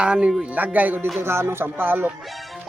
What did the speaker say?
Ilagay ko dito sa ano, sampalok.